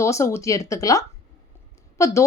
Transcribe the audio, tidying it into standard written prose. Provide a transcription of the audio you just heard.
தோசை ஊற்றி எடுத்துக்கலாம். இப்போ.